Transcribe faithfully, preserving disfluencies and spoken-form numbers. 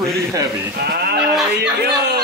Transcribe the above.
Pretty heavy. Ah, there you go.